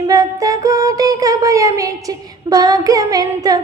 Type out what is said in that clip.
భక్త కోటిక భయమిచ్చి భాగ్యమెంత.